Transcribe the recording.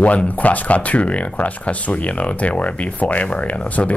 One crash cart 2 and crash cart 3, they will be forever, So.